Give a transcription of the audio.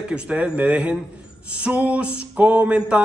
Que ustedes me dejen sus comentarios.